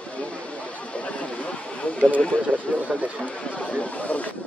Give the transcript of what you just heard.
Ya no recuerdas a la señora alcaldesa.